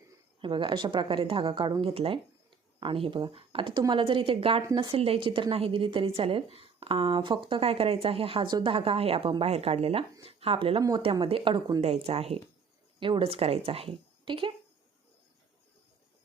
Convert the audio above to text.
हे बघा, अशा प्रकारे धागा काढून घेतला आहे. आणि हे बघा, आता तुम्हाला जर इथे गाठ नसेल द्यायची तर नाही दिली तरी चालेल. फक्त काय करायचं आहे, हा जो धागा आहे आपण बाहेर काढलेला हा आपल्याला मोत्यामध्ये अडकून द्यायचा आहे, एवढंच करायचं आहे. ठीक आहे.